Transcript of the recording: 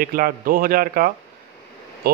1,02,000 का।